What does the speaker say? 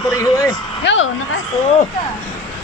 Pareho eh. Yo, nakas. Oo.